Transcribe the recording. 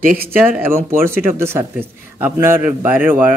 Texture এবং porosity of the surface, আপনার বাইরের।